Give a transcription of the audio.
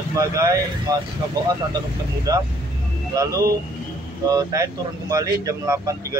Sebagai mahasiswa koas atau dokter muda. Lalu saya turun kembali jam 8.35.